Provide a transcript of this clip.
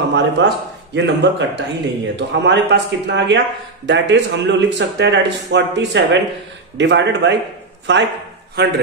हमारे पास ये नंबर कटता ही नहीं है। तो हमारे पास कितना आ गया, that is हम लोग लिख सकते हैं that is 47 divided by 500।